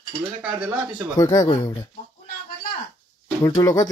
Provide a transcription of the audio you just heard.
ठुलो चाहिँ काट्दै ल त्यसो भए। खोइ कहाँ गयो एउटा? ठुल्ठुलो कति?